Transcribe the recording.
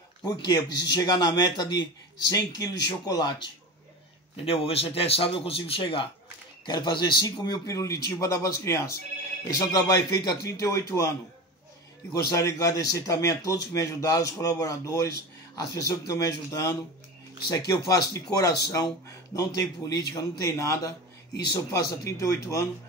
Por quê? Eu preciso chegar na meta de 100 quilos de chocolate. Entendeu? Vou ver se até sábado eu consigo chegar. Quero fazer 5 mil pirulitinhos para dar para as crianças. Esse é um trabalho feito há 38 anos. E gostaria de agradecer também a todos que me ajudaram, os colaboradores, as pessoas que estão me ajudando. Isso aqui eu faço de coração, não tem política, não tem nada. Isso eu faço há 38 anos.